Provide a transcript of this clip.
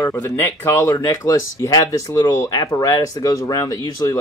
or the neck collar necklace. You have this little apparatus that goes around that usually